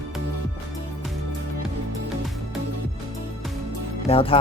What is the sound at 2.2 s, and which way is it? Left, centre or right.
Music, centre.